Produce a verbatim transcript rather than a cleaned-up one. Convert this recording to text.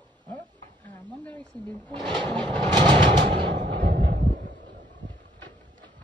Ah, mën nga egsi bi.